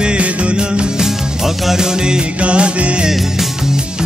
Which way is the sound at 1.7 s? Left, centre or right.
Right.